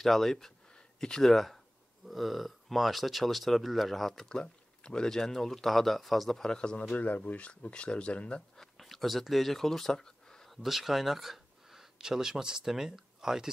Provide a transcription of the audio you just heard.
Kiralayıp 2 lira maaşla çalıştırabilirler rahatlıkla. Böylece ne olur? Daha da fazla para kazanabilirler bu kişiler üzerinden. Özetleyecek olursak dış kaynak çalışma sistemi IT.